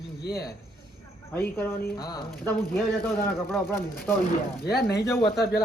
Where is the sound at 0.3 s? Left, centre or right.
Left.